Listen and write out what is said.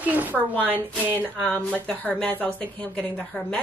Looking for one in like the Hermes. I was thinking of getting the Hermes.